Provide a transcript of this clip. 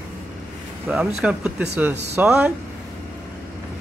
So I'm just going to put this aside.